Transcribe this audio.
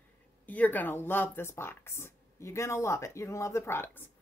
You're going to love this box. You're going to love it. You're going to love the products.